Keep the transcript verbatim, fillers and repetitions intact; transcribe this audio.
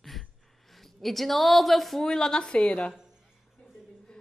E de novo eu fui lá na feira.